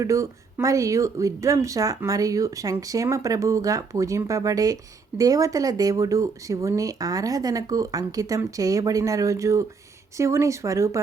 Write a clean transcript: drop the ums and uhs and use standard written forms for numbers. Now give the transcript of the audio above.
మరియు విధ్వంస మరియు సంక్షేమ ప్రభువుగా పూజింపబడే దేవతల దేవుడు శివుని ఆరాధనకు అంకితం చేయబడిన రోజు. శివుని స్వరూపం.